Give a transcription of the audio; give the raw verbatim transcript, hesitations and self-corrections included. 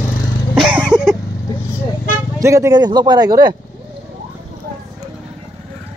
ঠিক আছে, ঠিক আছে, লগ পাই ৰাখিব দেই।